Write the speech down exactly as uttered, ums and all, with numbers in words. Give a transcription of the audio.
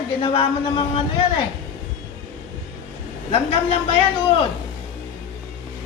Ginawa mo namang ano yan eh. Langgam lang ba yan, uod?